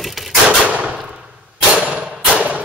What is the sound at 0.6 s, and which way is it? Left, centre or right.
Gunshot, right.